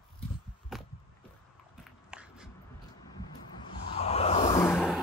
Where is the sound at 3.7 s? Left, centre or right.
Centre.